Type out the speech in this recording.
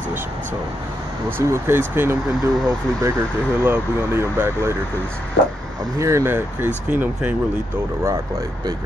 Position. So we'll see what Case Keenum can do. Hopefully Baker can heal up. We're going to need him back later because I'm hearing that Case Keenum can't really throw the rock like Baker.